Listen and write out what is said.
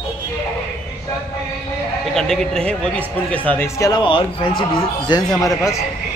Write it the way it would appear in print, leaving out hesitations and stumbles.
एक अंडे की ट्रे है, वो भी स्पून के साथ है। इसके अलावा और भी फैंसी डिजाइन है हमारे पास।